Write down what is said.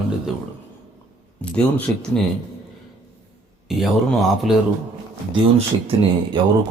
దేవుడు. దేవుని శక్తిని ఎవరునూ ఆపలేరు. దేవుని శక్తిని ఎవరు.